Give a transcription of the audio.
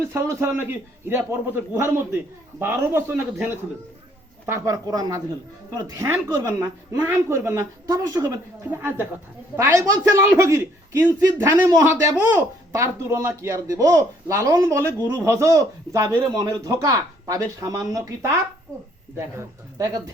সাল্লাল্লাহু সাল্লাম নাকি হীরা পর্বতের গুহার মধ্যে 12 বছর নাকি ধ্যানে ছিলেন, তারপর কোরআন নাজিল হলো। তোমরা ধ্যান করবেন না, নাম করবেন না, তপস্যা করবেন, কিন্তু আজ কথা। তাই বলছে লাল ফকির, কিঞ্চিত ধ্যানে মহাদেব, তার তুলনা কি আর দেব? লালন বলে গুরু ভজ, যাবে রে মনের ধোকা, পাবে সামান্য কি তার দেখা। তাই।